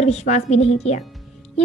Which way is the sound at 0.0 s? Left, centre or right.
Left.